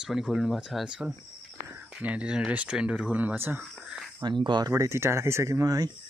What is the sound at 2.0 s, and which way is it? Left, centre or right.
Speech, centre.